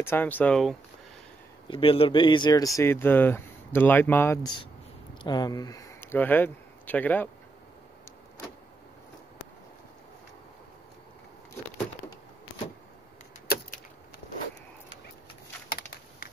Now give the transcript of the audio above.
Time, so it'll be a little bit easier to see the light mods. Go ahead, check it out.